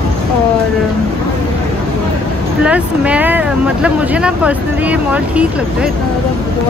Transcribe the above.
और प्लस मैं मतलब मुझे ना पर्सनली ये मॉल ठीक लगता है, इतना ज़्यादा।